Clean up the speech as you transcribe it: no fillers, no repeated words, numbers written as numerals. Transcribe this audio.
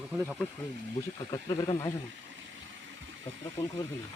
ওখানে সব বসে কাতরা বের কর নাই শোনো, কাতরা কোন খবর ফেলবে?